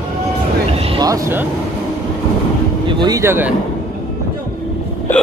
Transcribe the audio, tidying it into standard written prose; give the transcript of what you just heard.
बस ये वही जगह है।